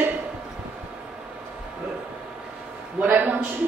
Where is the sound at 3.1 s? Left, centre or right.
Right.